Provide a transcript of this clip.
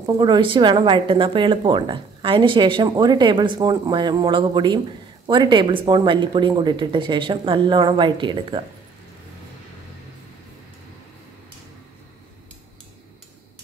ഉപ്പും കൂടെ ഒഴിച്ച് വേണം വഴറ്റുന്നത്, അപ്പോൾ എളുപ്പമുണ്ട്. അതിന് ശേഷം 1 ടേബിൾ സ്പൂൺ മുളക് പൊടിയും 1 ടേബിൾ സ്പൂൺ മല്ലിപ്പൊടിയും കൂടി ഇട്ടിട്ട് ശേഷം നല്ലോണം വഴറ്റിയെടുക്കുക.